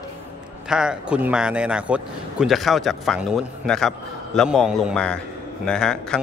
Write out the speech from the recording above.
ถ้าคุณมาในอนาคตคุณจะเข้าจากฝั่งนู้นนะครับ แล้วมองลงมานะฮะข้าง